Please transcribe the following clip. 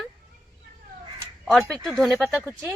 অল্প একটু ধনেপাতা কুচি।